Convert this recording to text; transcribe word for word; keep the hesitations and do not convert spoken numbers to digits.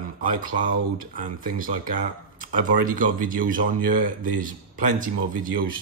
iCloud and things like that. I've already got videos on here. There's plenty more videos.